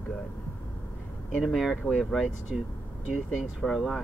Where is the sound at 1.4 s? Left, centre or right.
Centre.